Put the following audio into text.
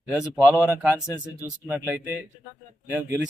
ఈరోజు పోలవరం కాన్స్టిట్యున్సీ చూసుకున్నట్లయితే మేము గెలిచి.